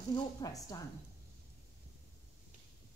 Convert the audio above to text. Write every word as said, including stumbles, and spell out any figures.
The York Press, Danny.